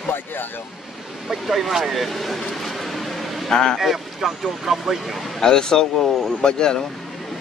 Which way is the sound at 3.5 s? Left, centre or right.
Centre.